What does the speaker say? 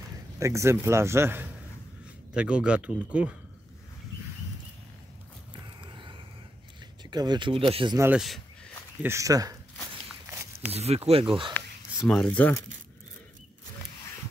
Egzemplarze tego gatunku. Ciekawe, czy uda się znaleźć jeszcze zwykłego smardza.